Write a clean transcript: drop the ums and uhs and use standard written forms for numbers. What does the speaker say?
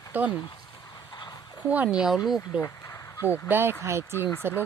ต้น ขั้วเหนียวลูกดก ปลูกได้ขายจริงสโล